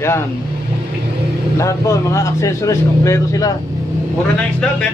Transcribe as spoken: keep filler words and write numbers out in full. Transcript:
Yan. Lahat po, mga accessories, kompleto sila. Mura na isda.